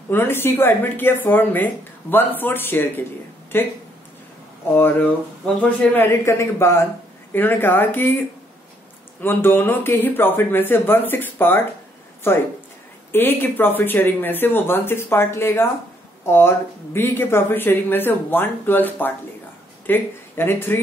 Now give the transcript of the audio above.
उन्होंने सी को एडमिट किया फर्म में 1/4 शेयर के लिए, ठीक। और 1/4 शेयर में एडिट करने के बाद इन्होंने कहा कि उन दोनों के ही प्रॉफिट में से 1/6 part, sorry, ए के प्रॉफिट शेयरिंग में से वो 1/6 पार्ट लेगा और बी के प्रॉफिट शेयरिंग में से 1/12 पार्ट लेगा, ठीक। यानी 3।